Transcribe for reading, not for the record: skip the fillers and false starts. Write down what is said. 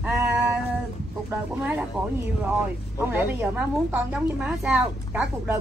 Cuộc đời của má đã khổ nhiều rồi, không lẽ bây giờ má muốn con giống như má sao? Cả cuộc đời.